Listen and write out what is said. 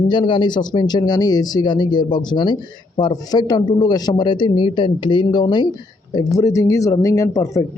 Engine కానీ, suspension కానీ, AC కానీ, గేర్ బాక్స్ కానీ పర్ఫెక్ట్ అంటుండు కస్టమర్ అయితే. నీట్ అండ్ క్లీన్గా ఉన్నాయి. Everything is running and perfect.